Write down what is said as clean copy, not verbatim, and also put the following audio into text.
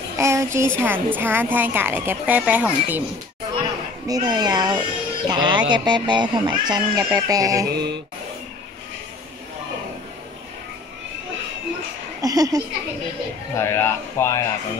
LG 陳餐廳隔離嘅啤啤熊店，呢度有假嘅啤啤同埋真嘅啤啤。係啦，乖啦咁。